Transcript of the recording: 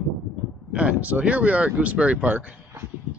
All right, so here we are at Gooseberry Park.